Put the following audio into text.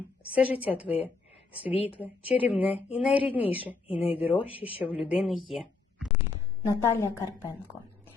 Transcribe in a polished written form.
Все життя твоє світле, чарівне і найрідніше, і найдорожче, що в людини є. Наталя Карпенко.